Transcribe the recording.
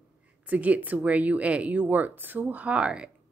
to get to where you at. You work too hard.